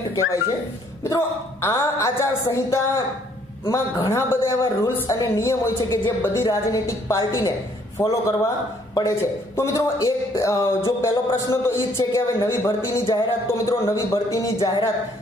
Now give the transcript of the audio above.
કહેવાય છે. મિત્રો, આ આચાર સંહિતામાં ઘણા બધા એવા રૂલ્સ અને નિયમ હોય છે કે જે બધી રાજનૈતિક પાર્ટીને ફોલો કરવા પડે છે. તો મિત્રો, એક જો પહેલો પ્રશ્ન તો એ જ છે કે હવે નવી ભરતીની જાહેરાત, તો મિત્રો, નવી ભરતીની જાહેરાત.